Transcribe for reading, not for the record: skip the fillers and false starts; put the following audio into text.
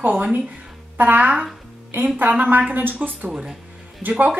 Silicone para entrar na máquina de costura. De qualquer